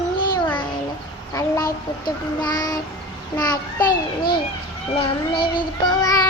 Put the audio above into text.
Malai kutumban, நம்மை விருப்பவான்.